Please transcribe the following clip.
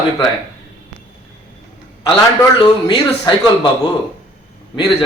అభిప్రాయం. అలాంటి వాళ్ళు మీరు సైకోలు బాబు. మీరు.